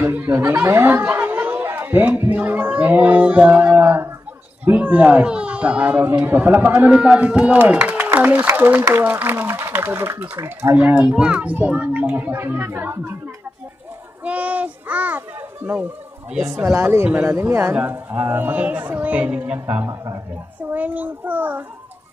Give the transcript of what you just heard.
Doon. Amen? Thank you and be glad sa araw na ito. Palakpakan ulit natin si Lord. Ano is going to, water baptism. Ayan, thank you sa inyong mga patuloy. There's up. No. It's Ayan, kasi pag sila malalim, malalim yan. Maganda ang spelling niyan, tama ka agad. Swimming pool.